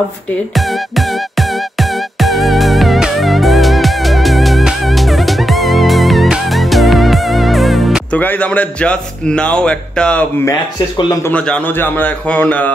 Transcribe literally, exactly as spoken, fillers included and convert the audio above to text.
Loved it. তো guys, আমরা just now একটা ম্যাচ শেষ করলাম। তোমরা জানো যে আমরা এখন।